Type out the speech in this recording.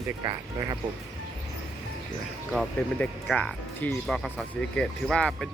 รยากาศนะครับผม นะก็เป็นบรรยากาศที่บขสศรีสะเกษถือว่าเป็น